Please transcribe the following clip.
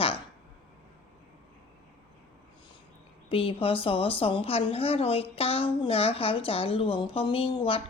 ค่ะ ปีพศ 2509 นะคะพี่จ๋าหลวงพ่อมิ่งวัด